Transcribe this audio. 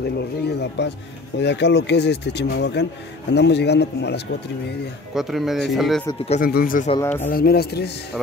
De Los Reyes, La Paz, o de acá lo que es Chimalhuacán, andamos llegando como a las 4:30. 4:30, sí. ¿Y sales de tu casa entonces a las...? A las meras 3.